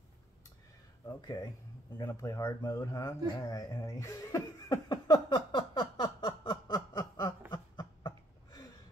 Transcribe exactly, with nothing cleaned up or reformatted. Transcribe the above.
Okay, we're gonna play hard mode, huh? All right, honey.